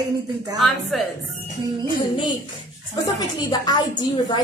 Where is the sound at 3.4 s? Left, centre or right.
Centre.